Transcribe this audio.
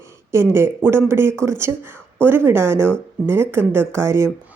എന്റെ ഉടമ്പടിയെക്കുറിച്ച് ഉരുവിടാനോ നിനക്കെന്ത് കാര്യം?